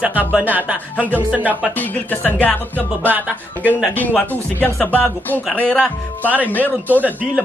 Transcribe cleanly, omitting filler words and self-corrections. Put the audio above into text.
Sa kabanata, hanggang sa napatigil ka sanggakot kababata, hanggang naging watusigang sa bago kong karera. Pare, meron to na di lang.